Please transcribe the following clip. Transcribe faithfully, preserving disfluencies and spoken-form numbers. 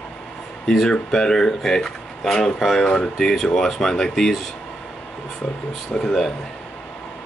These are better. Okay, I know probably a lot of dudes that watch mine. Like these, focus. Look at that.